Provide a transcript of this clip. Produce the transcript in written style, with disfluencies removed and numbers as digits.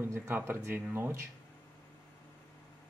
Индикатор день-ночь.